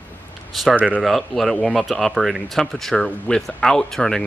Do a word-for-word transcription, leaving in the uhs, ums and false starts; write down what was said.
Started it up, let it warm up to operating temperature without turning